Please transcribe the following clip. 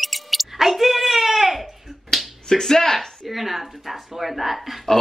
I did it! Success! You're gonna have to fast forward that.